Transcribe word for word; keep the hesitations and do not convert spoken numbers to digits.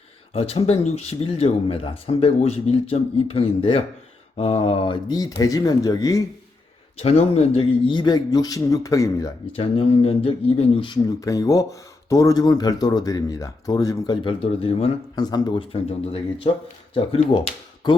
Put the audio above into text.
어, 천백육십일 제곱미터 삼백오십일 점 이 평인데요. 어, 이 대지 면적이 전용 면적이 이백육십육 평입니다. 이 전용 면적 이백육십육 평이고 도로지분을 별도로 드립니다. 도로지분까지 별도로 드리면 한 삼백오십 평 정도 되겠죠. 자, 그리고 그